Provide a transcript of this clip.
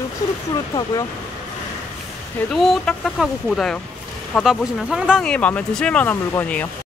푸릇푸릇하고요. 대도 딱딱하고 고다요. 받아보시면 상당히 마음에 드실 만한 물건이에요.